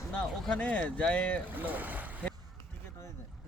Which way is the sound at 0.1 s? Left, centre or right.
Centre.